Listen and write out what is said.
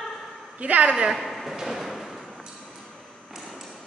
Get out of there.